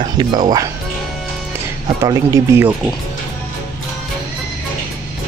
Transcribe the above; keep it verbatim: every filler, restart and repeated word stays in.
Di bawah atau link di bioku.